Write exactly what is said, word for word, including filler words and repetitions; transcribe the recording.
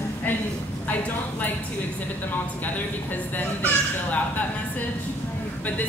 And I don't like to exhibit them all together because then they fill out that message. But this